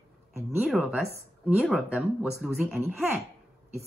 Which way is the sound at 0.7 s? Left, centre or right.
Centre.